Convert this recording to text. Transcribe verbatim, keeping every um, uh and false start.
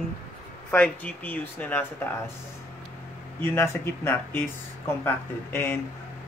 Five G P Us na nasa taas, yung nasa gitna is compacted and